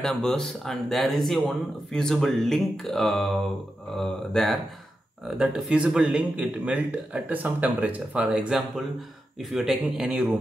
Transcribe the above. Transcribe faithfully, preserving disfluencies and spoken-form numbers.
Burst and there is a one fusible link uh, uh, there. Uh, that fusible link, it melt at some temperature. For example, if you are taking any room.